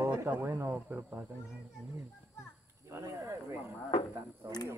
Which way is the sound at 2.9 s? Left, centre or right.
Right.